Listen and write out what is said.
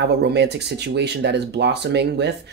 A romantic situation that is blossoming with.